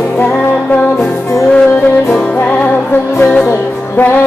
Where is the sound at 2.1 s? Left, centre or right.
Left.